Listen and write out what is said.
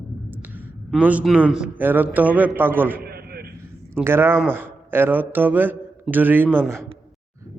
মুজনুন এর অর্থ হবে পাগল। গেরামা এর অর্থ হবে জরিমানা।